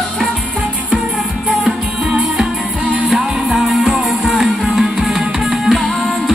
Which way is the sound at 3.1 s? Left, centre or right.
Centre.